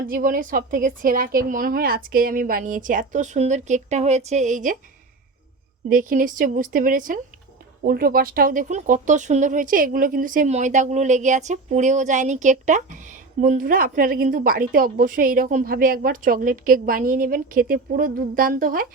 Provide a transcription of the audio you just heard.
জীবনের সব থেকে সেরা কেক মনে হয় আজকেই আমি বানিয়েছি। এত সুন্দর কেকটা হয়েছে, এই যে দেখে নিশ্চয়ই বুঝতে পেরেছেন। উল্টো পাশটাও দেখুন কত সুন্দর হয়েছে। এগুলো কিন্তু সেই ময়দাগুলো লেগে আছে, পুড়েও যায়নি কেকটা। বন্ধুরা, আপনারা কিন্তু বাড়িতে অবশ্যই এইরকমভাবে একবার চকলেট কেক বানিয়ে নেবেন, খেতে পুরো দুর্দান্ত হয়।